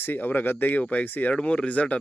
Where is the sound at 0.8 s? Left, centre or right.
Left.